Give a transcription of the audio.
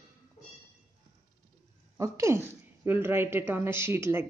Okay, you'll write it on a sheet like